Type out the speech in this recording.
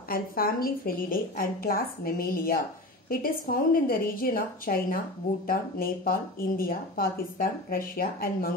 And family Felidae and class Mammalia. It is found in the region of China, Bhutan, Nepal, India, Pakistan, Russia and